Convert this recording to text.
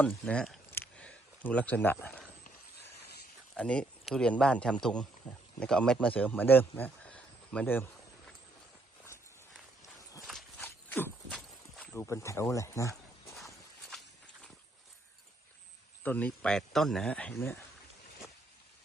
นะฮะ ดูลักษณะ อันนี้ทุเรียนบ้านชำทุงนี่ก็เอาเม็ดมาเสริมเหมือนเดิมนะ เหมือนเดิม ดูเป็นแถวเลยนะ ต้นนี้8 ต้นนะฮะเห็นไหม